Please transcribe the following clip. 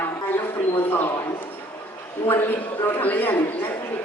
นายกสโมสร มวลมิตรโรทาเรียนและผู้มี